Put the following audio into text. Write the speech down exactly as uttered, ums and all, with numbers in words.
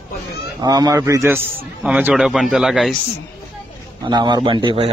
આ અમારા બ્રિજેશ, અમે જોડે ભણતેલા ગાઈસ, અને અમારા બંટીભાઈ.